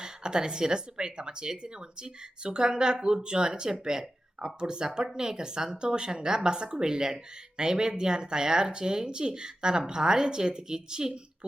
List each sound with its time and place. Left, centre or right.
0.0 s speech: right